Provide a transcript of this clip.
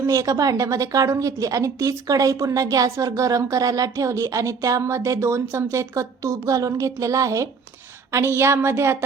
मी एका भांड्यामध्ये काढून घेतली आणि तीच कढई पुन्हा गॅसवर गरम करायला ठेवली आणि त्यामध्ये 2 चमचे इतकं तूप घालून घेतलेलं आहे. आणि यामध्ये आता